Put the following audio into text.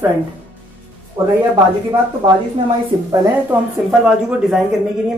Front. और रही है बाजू की बात, तो बाजू इसमें हमारी सिंपल है, तो हम सिंपल बाजू को डिजाइन करने के लिए।